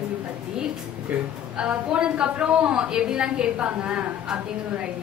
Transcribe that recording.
பத்தி. ஓகே. போனதுக்கு அப்புறம் எப்படிலாம் கேட்பாங்க அப்படிங்கிற ஒரு ஐடியா.